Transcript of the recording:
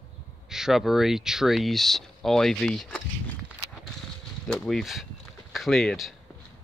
Shrubbery, trees, ivy that we've cleared.